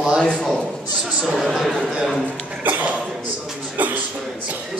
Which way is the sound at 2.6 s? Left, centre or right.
Right.